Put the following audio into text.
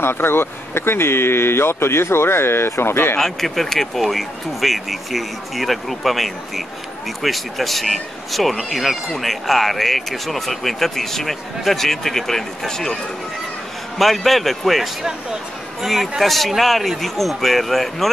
Un'altra cosa, e quindi gli 8-10 ore sono piene. No, anche perché poi tu vedi che i raggruppamenti di questi tassì sono in alcune aree che sono frequentatissime da gente che prende il tassì oltretutto. Ma il bello è questo, i tassinari di Uber non